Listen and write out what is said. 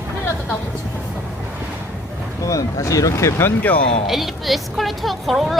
큰일 났다, 나 움직였어. 그러면 다시 이렇게 변경. 에스컬레이터 걸어 올라.